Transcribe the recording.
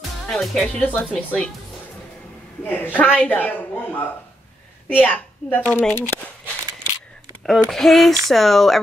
I don't really care. She just lets me sleep. Yeah, kinda. Up. Yeah, that's filming. Okay, so.